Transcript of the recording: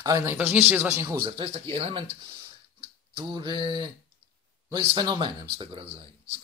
Ale najważniejszy jest właśnie Hoosier. To jest taki element, który no jest fenomenem swego rodzaju.